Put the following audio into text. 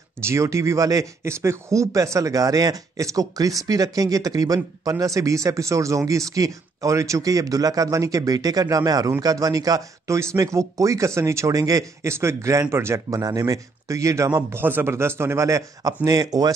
जियो TV वाले इस पर खूब पैसा लगा रहे हैं, इसको क्रिस्पी रखेंगे, तकरीबन 15 से 20 एपिसोड्स होंगी इसकी। और चूंकि ये अब्दुल्ला कादवानी के बेटे का ड्रामा है, हारून कादवानी का, तो इसमें वो कोई कसर नहीं छोड़ेंगे इसको एक ग्रैंड प्रोजेक्ट बनाने में। तो ये ड्रामा बहुत ज़बरदस्त होने वाला है। अपने OS।